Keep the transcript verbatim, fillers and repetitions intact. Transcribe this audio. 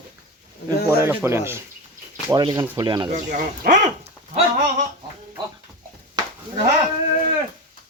পরে এলে খুলে আনিস, পরে এখানে খুলে আনা যাবে।